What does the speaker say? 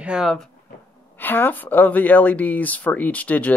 Have half of the LEDs for each digit.